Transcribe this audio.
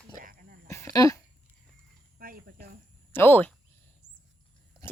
อยากอันนั้นล่ะ ไปอีกปะจอง โอ้ย